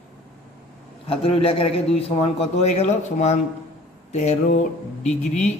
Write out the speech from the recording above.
হাতের রইল 1 1 2 সমান কত হয়ে গেল? সমান 13 ডিগ্রি।